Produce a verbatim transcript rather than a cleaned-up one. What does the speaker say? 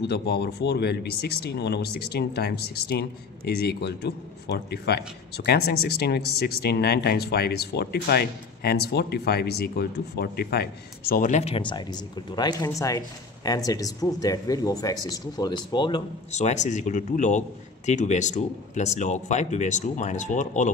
To the power four will be sixteen. one over sixteen times sixteen is equal to forty-five. So canceling sixteen with sixteen, nine times five is forty-five. Hence forty-five is equal to forty-five. So our left hand side is equal to right hand side. Hence it is proved that value of x is two for this problem. So x is equal to two log three to base two plus log five to base two minus four all over.